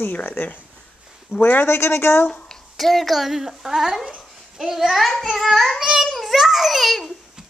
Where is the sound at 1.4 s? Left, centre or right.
Left.